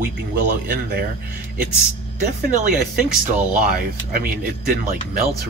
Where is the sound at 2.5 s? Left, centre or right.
Right.